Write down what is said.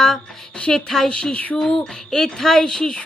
সেথায় শিশু এথায় শিশু।